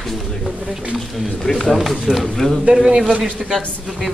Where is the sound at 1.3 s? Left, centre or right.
Centre.